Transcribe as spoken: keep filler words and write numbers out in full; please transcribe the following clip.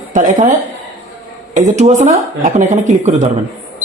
তাহলে এখানে এই যে টু আছে না, এখন এখানে ক্লিক করে ধরবেন।